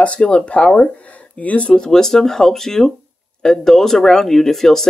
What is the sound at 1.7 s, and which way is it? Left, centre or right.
Speech, centre.